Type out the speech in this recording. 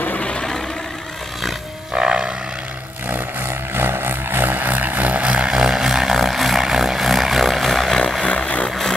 (no speech)